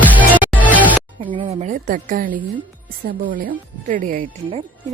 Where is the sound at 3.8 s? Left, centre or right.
Right.